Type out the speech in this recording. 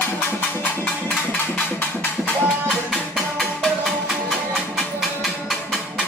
(no speech)